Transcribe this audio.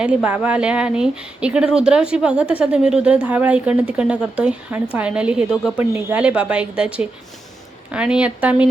बाबा आले आणि इकडे रुद्राची बघत असाल तुम्ही, रुद्र 10 वेळा इकडनं तिकडनं करतोय. आणि फायनली हे दोघं पण निघाले बाबा एकदाचे. आणि आत्ता मी.